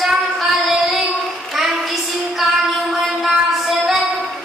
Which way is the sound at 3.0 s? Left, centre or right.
Centre.